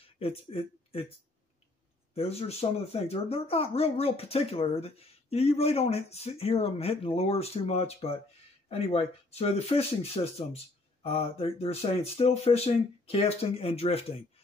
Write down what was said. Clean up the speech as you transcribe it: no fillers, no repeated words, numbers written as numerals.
Those are some of the things. They're not real, real particular. You really don't hear them hitting the lures too much, but anyway, so the fishing systems, they're saying still fishing, casting, and drifting.